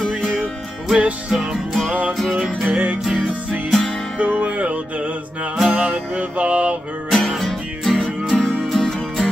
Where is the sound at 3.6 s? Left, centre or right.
Centre.